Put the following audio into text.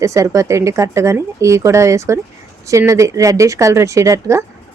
సరిపోతాయండి కరెక్ట్గానే. ఇవి కూడా వేసుకొని చిన్నది రెడ్డిష్ కలర్ వచ్చేటట్టుగా.